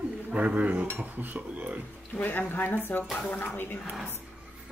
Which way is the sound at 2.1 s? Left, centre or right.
Left.